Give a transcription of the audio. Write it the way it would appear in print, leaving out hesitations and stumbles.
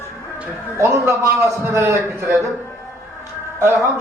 Onun da manasını vererek bitirelim. Elhamdülillah.